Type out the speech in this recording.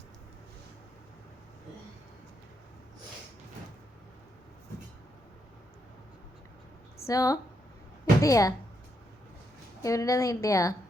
Snow കിട്ടിയാ? ഇവരുടെ കിട്ടിയാ?